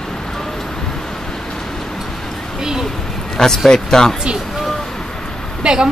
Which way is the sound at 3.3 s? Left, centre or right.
Centre.